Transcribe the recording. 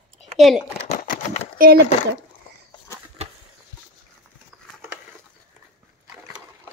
ये ले, ये ले पकड़।